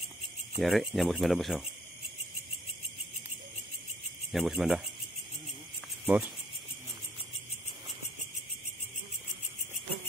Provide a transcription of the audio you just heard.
Yari, nyambus manda bos. Nyambus manda. Bos.